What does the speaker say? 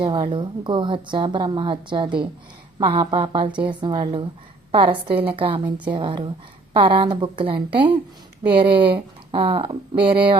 వాళ్ళు, గోహత్య బ్రహ్మహత్య అది మహాపాపాలు చేసిన వాళ్ళు, పరస్త్రీని కామించేవారు, పరాన్న బుక్కులు అంటే వేరే వేరే.